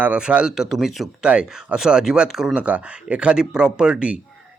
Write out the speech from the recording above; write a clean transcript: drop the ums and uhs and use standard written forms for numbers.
असाल तर तुम्ही चुकताय. असं अजिबात करू नका. एखादी प्रॉपर्टी.